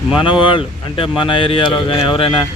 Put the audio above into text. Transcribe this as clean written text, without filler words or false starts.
మన వాళ్ళు అంటే మన ఏరియాలో కానీ ఎవరైనా.